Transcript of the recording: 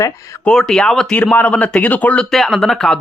Court ಯಾವ ತೀರ್ಮಾನವನ್ನು ತೆಗೆದುಕೊಳ್ಳುತ್ತೆ ಅನ್ನೋದನ್ನ ಕಾದು.